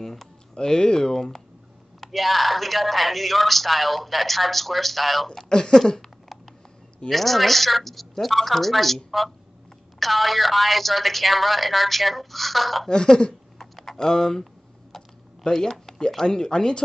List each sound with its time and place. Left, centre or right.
0.0 s speech: centre
0.6 s speech: left
2.0 s speech: centre
5.4 s speech: centre
5.9 s a sound: centre
7.1 s speech: centre
12.8 s speech: centre
13.6 s typing: centre
14.0 s speech: centre
14.4 s computer keyboard: centre
15.5 s speech: centre